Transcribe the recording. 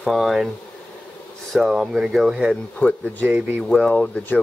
Fine. So I'm going to go ahead and put the JB Weld, the